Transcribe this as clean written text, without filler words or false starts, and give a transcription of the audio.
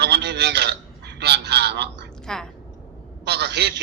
รางวัลที่หนึ่งก็ล้านห้าเนาะ ค่ะ พ่อก็เคย